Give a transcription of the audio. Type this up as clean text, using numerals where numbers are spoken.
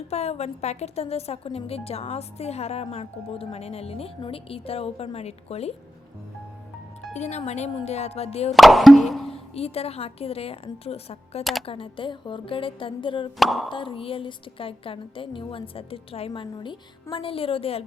ಸ್ವಲ್ಪ ಒಂದು ಪ್ಯಾಕೆಟ್ ತಂದರೆ ಸಾಕು, ನಿಮಗೆ ಜಾಸ್ತಿ ಹಾರ ಮಾಡ್ಕೋಬೋದು ಮನೆಯಲ್ಲಿನೇ. ನೋಡಿ, ಈ ಥರ ಓಪನ್ ಮಾಡಿ ಇಟ್ಕೊಳ್ಳಿ. ಇದನ್ನು ಮನೆ ಮುಂದೆ ಅಥವಾ ದೇವ್ರ ಕೋಣೆಗೆ ಈ ಥರ ಹಾಕಿದರೆ ಅಂತೂ ಸಖತ್ತಾಗಿ ಕಾಣುತ್ತೆ. ಹೊರಗಡೆ ತಂದಿರೋಕ್ಕಿಂತ ರಿಯಲಿಸ್ಟಿಕ್ ಆಗಿ ಕಾಣುತ್ತೆ. ನೀವು ಒಂದು ಸರ್ತಿ ಟ್ರೈ ಮಾಡಿ ನೋಡಿ, ಮನೇಲಿರೋದೇ ಅಲ್ವಾ.